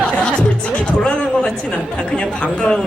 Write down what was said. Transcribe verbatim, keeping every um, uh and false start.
솔직히 돌아간 것 같진 않다. 그냥 반가운.